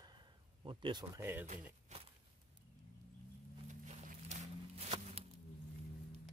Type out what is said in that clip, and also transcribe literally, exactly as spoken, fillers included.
What this one has in it.